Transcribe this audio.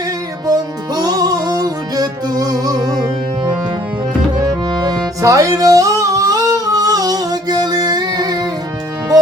বন্ধু রে তুই, ছাইরা গেলি।